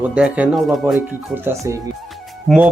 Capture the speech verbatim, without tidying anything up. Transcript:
দেখেন অল্প পরে কি করতেছে।